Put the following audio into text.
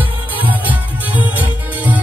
(no speech)